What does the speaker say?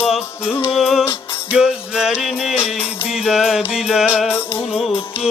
Baktığım gözlerini bile bile unuttum.